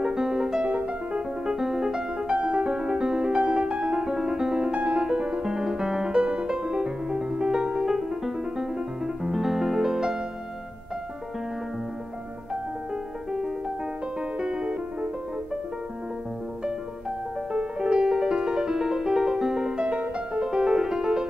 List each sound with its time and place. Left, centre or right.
0.0 s music: centre
0.7 s music: right
1.4 s music: centre
4.0 s music: centre
14.4 s piano: centre
17.5 s music: right
19.8 s music: right